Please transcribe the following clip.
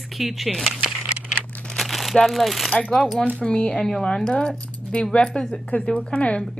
Keychains that, like, I got one for me and Yolanda. They represent, because they were kind of